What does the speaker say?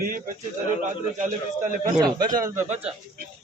20, 25, 30, 35, 40, 45, 50, 50 રૂપિયા, 50.